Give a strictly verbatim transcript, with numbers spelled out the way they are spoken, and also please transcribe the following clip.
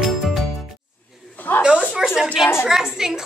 Those were some interesting.